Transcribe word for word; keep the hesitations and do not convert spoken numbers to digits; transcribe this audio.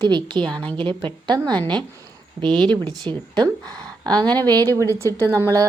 വെക്കുകയാണെങ്കിൽ പെട്ടെന്ന് തന്നെ വേര് പിടിച്ച് കിട്ടും. അങ്ങനെ വേര് പിടിച്ചിട്ട് നമ്മൾ.